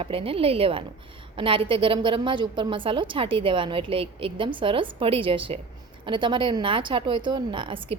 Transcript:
આપણે એને લઈ લેવાનું અને આ રીતે ગરમ ગરમમાં જ ઉપર મસાલો છાંટી દેવાનો, એટલે એકદમ સરસ ભળી જશે. અને તમારે ના છાંટવો હોય તો ના સ્કીપ.